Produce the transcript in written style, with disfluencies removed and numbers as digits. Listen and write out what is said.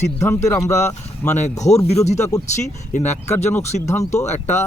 সিদ্ধান্তের আমরা মানে ঘোর বিরোধিতা করছি। এই ন্যাক্কারজনক সিদ্ধান্ত একটা।